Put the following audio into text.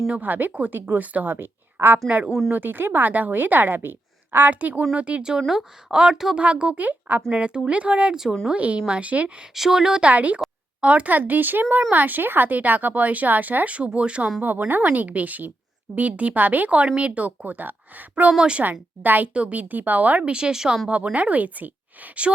বিভিন্নভাবে ক্ষতিগ্রস্ত হবে, আপনার উন্নতিতে বাধা হয়ে দাঁড়াবে। আর্থিক উন্নতির জন্য অর্থভাগ্যকে আপনারা তুলে ধরার জন্য এই মাসের 16 তারিখ অর্থাৎ ডিসেম্বর মাসে হাতে টাকা পয়সা আসার শুভ সম্ভাবনা অনেক বেশি। বৃদ্ধি পাবে কর্মের দক্ষতা, প্রমোশন, দায়িত্ব বৃদ্ধি পাওয়ার বিশেষ সম্ভাবনা রয়েছে।